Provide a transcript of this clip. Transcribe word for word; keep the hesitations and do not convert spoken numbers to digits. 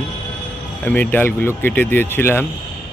আমি ডালগুলো কেটে দিয়েছিলাম।